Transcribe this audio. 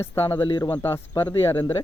ಸ್ಥಾನದಲ್ಲಿರುವಂತಹ ಸ್ಪರ್ಧಿ ಯಾರೆಂದರೆ